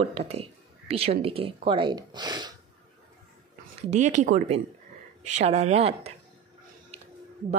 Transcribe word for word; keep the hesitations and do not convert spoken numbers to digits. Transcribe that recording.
ওটাতে পিছন দিকে কড়াইয়ের দিয়ে কী করবেন, সারা রাত।